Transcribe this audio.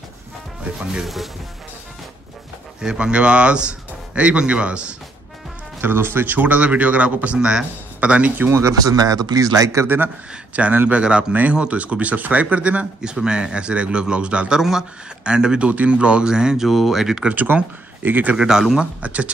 और ये पंगे देखो इसके, हे पंगेबाज, हे पंगेबाज। चलो दोस्तों, ये छोटा सा वीडियो अगर आपको पसंद आया, पता नहीं क्यों अगर पसंद आया तो प्लीज़ लाइक कर देना। चैनल पे अगर आप नए हो तो इसको भी सब्सक्राइब कर देना। इस पर मैं ऐसे रेगुलर व्लॉग्स डालता रहूँगा। एंड अभी 2-3 व्लॉग्स हैं जो एडिट कर चुका हूँ, एक एक करके डालूंगा। अच्छे अच्छे।